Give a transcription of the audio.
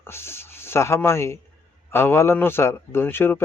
सहामाही अहवालानुसार 200 रुपये.